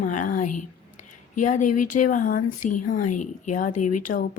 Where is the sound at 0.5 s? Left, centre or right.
Left.